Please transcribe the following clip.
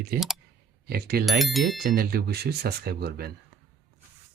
একটি লাইক দিয়ে চ্যানেলটি অবশ্যই সাবস্ক্রাইব করবেন।